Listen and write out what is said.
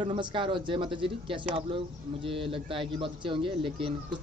नमस्कार और जय माता जी। कैसे हो आप लोग? मुझे लगता है कि बहुत अच्छे होंगे, लेकिन।